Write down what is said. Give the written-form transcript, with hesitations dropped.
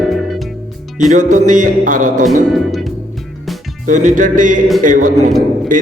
2161 9873.